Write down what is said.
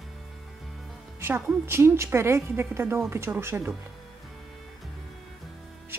Și acum 5 perechi de câte două piciorușe duble. Și